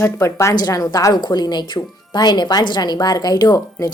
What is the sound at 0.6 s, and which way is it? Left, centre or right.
Speech, left.